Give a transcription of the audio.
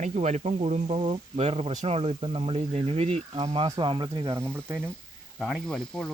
റാണിക്ക് വലിപ്പം കൂടുമ്പോൾ വേറൊരു പ്രശ്നമുള്ളത്, ഇപ്പം നമ്മൾ ഈ ജനുവരി ആ മാസം ആകുമ്പോഴത്തേനും ഇത് ഇറങ്ങുമ്പോഴത്തേനും റാണിക്ക് വലിപ്പമുള്ള.